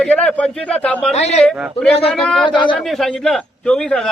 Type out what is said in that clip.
गेलाय 25ला थाप मारली. प्रेमानं दादांनी सांगितलं 24,000.